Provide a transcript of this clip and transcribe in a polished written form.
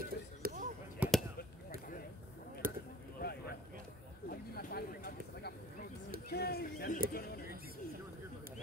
I'll give you my 5 free nuggets. I got.